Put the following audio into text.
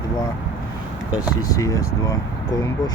2 та CCS 2 Combo.